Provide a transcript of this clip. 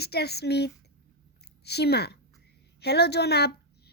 Mister Smith. Seema, hello জনাব।